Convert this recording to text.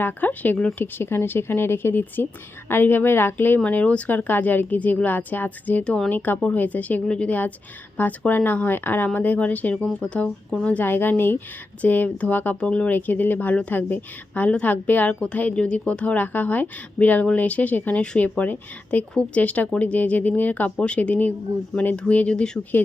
রাখার সেগুলো ঠিক সেখানে সেখানে রেখে দিচ্ছি। আর এইভাবে রাখলেই মানে রোজকার কাজ আর কি যেগুলো আছে, আজ যেহেতু অনেক কাপড় হয়েছে সেগুলো যদি আজ ভাঁজ করা না হয়, আর আমাদের ঘরে সেরকম কোথাও কোনো জায়গা নেই যে ধোয়া কাপড়গুলো রেখে দিলে ভালো থাকবে, ভালো থাকবে। আর কোথায় যদি কোথাও রাখা হয় বিড়ালগুলো এসে সেখানে শুয়ে পড়ে। তাই খুব চেষ্টা করি যে যেদিনের কাপড় সেদিনই মানে ধুয়ে যদি শুকিয়ে।